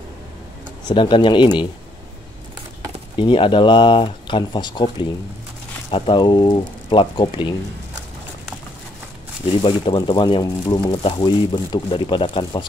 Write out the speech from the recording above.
Sedangkan yang ini adalah kanvas kopling atau plat kopling. Jadi bagi teman-teman yang belum mengetahui bentuk daripada kanvas